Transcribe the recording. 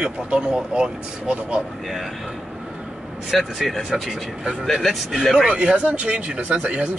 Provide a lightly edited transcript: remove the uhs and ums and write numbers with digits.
Your Proton all the while. Yeah. Sad to say it hasn't changed. Let's elaborate. No, it hasn't changed in the sense that it hasn't.